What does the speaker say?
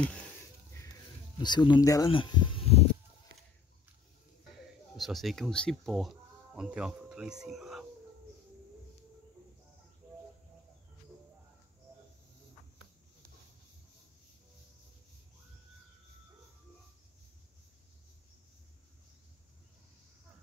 Não sei o nome dela não. Eu só sei que é um cipó. Onde tem uma fruta lá em cima lá.